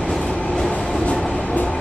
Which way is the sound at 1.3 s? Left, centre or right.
Left.